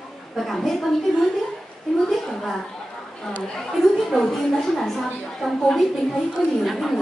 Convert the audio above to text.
Và cảm thấy có những cái nuối tiếc, cái nuối tiếc rằng là cái nuối tiếc đầu tiên đó chính là sao? Trong Covid mình thấy có nhiều những người.